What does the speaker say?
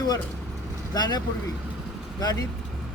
वर जाण्यापूर्वी गाडीत.